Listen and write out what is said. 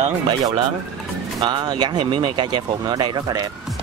Lớn, bể dầu lớn. Đó, gắn thêm miếng meca che phuộc nữa, đây rất là đẹp.